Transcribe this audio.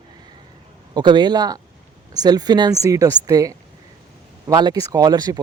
ఒకవేళ self finance seat వస్తే వాళ్ళకి స్కాలర్షిప్.